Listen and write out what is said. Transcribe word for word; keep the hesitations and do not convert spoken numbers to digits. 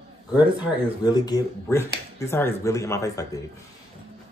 Girl, this heart is really get really, this heart is really in my face like this.